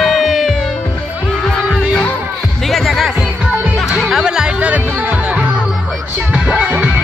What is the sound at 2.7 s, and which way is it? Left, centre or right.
Music, centre.